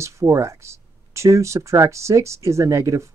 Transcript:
4x. 2 subtract 6 is a negative